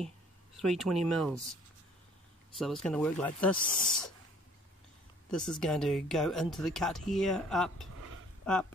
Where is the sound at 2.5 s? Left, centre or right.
Centre.